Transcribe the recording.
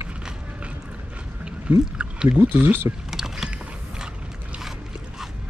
Eine gute Süße.